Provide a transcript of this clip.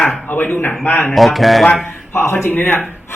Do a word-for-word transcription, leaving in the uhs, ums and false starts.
เอาไว้ดูหนังบ้างนะครับ โอเค แต่ว่าพอเอาเข้าจริงเนี่ย